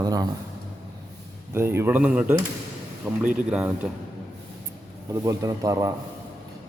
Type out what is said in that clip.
സാധനമാണ് ഇത്. ഇവിടെ നിന്നിട്ട് കംപ്ലീറ്റ് ഗ്രാനൈറ്റ്, അതുപോലെ തന്നെ തറ.